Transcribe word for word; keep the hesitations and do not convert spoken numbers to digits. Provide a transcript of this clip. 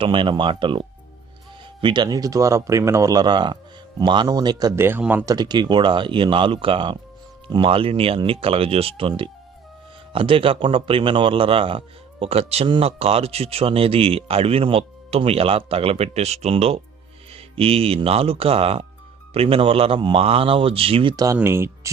మాటలు. వీటన్నిటి ద్వారా ప్రియమైన వాళ్ళరా, మానవుని యొక్క దేహం అంతటికీ కూడా ఈ నాలుక మాలిన్యాన్ని కలగజేస్తుంది. అంతేకాకుండా ప్రియమైన వాళ్ళరా, ఒక చిన్న కారు చిచ్చు అనేది అడవిని మొత్తం ఎలా తగలపెట్టేస్తుందో, ఈ నాలుక ప్రియమైన వాళ్ళరా మానవ జీవితాన్ని.